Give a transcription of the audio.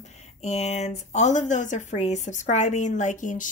And all of those are free. Subscribing, liking,